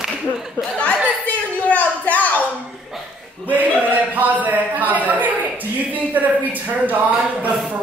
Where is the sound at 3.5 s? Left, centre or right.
Right.